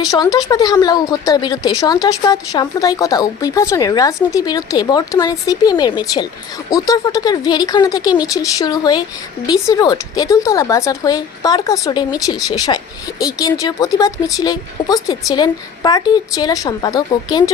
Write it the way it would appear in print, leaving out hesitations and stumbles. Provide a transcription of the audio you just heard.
সন্ত্রাসবাদী হামলা ও হত্যার বিরুদ্ধে সন্ত্রাসবাদ, সাম্প্রদায়িকতা ও বিভাজনের রাজনীতির বিরুদ্ধে বর্ধমানে সিপিএমের মিছিল। উত্তর ফটকের ভেড়িখানা থেকে মিছিল শুরু হয়ে বিসি রোড, তেঁতুলতলা বাজার হয়ে পার্কাস রোডে মিছিল শেষ হয়। এই কেন্দ্রীয় প্রতিবাদ মিছিলে উপস্থিত ছিলেন পার্টির জেলা সম্পাদক ও কেন্দ্রীয়।